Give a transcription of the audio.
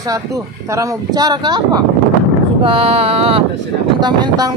Satu, tara mau bicara ka apa? Sudah mentang-mentang.